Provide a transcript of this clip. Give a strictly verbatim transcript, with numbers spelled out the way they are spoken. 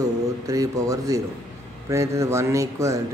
Three power zero. ఇప్పుడు ఏమవుతుంది? One equal.